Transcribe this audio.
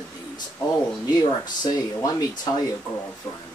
Oh, New York City, let me tell you, girlfriend.